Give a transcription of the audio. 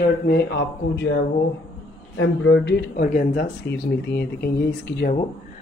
Shirt में आपको जो है वो embroidered organza sleeves मिलती हैं। देखें ये इसकी जो है वो